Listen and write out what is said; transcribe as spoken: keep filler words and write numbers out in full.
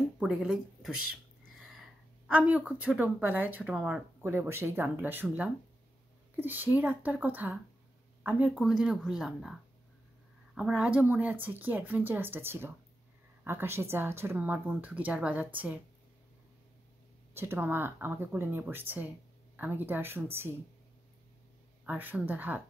পড়ে গেলেই ঠুস। আমিও খুব ছোটোবেলায় ছোটো মামার কোলে বসে এই গানগুলো শুনলাম, কিন্তু সেই রাতটার কথা আমি আর কোনোদিনও ভুললাম না। আমার আজও মনে আছে কি অ্যাডভেঞ্চারাসটা ছিল। আকাশে চা, ছোটো মামার বন্ধু গিটার বাজাচ্ছে, ছোটো মামা আমাকে কোলে নিয়ে বসছে, আমি গিটার শুনছি, আর সন্ধ্যার হাত।